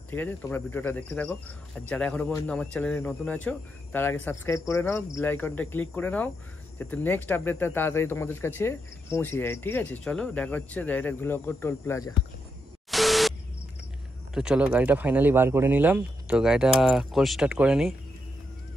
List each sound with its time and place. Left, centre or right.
0.1 s speech: centre
12.9 s a sound: centre
14.3 s speech: centre